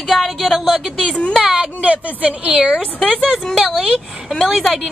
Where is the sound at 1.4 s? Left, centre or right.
Centre.